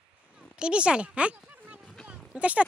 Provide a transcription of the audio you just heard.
Прибежали, а? Ну ты что?